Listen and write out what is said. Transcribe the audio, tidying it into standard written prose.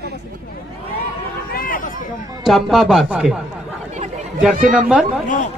Champa Baske, Jersey number.